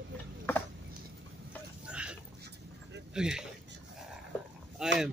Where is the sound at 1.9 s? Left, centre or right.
Centre.